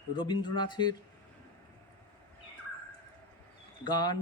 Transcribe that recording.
রবীন্দ্রনাথের গান।